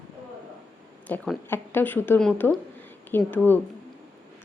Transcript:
দেখুন, একটাও সুতোর মতো কিন্তু।